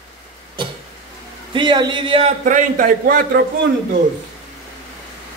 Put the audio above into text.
Tía Lidia, 34 puntos.